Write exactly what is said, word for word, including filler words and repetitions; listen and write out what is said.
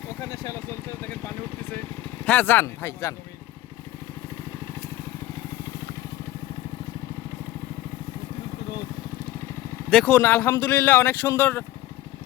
ওখানে শ্যালো চলছে, দেখেন পানি উঠতেছে। হ্যাঁ যান ভাই যান। অতিরিক্ত রোদ। দেখুন আলহামদুলিল্লাহ অনেক সুন্দর।